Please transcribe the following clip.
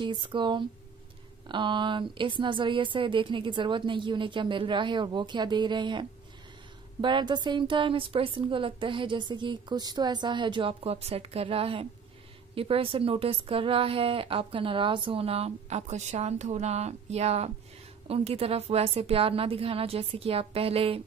चीज़ को इस नज़रिए से देखने की ज़रूरत नहीं कि उन्हें क्या मिल रहा है और वो क्या दे रहे हैं। But at the same time इस पर्सन को लगता है जैसे कि कुछ तो ऐसा है जो आपको अपसेट कर रहा है। ये पर्सन नोटिस कर रहा है आपका नाराज़ होना, आपका शांत होना, या उनकी तरफ वैसे प्यार ना दिखाना जैसे कि आप पहले।